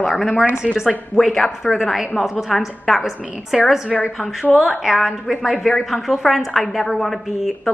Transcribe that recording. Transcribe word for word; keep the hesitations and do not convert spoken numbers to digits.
Alarm in the morning, so you just like wake up through the night multiple times. That was me. Sarah's very punctual, and with my very punctual friends, I never want to be the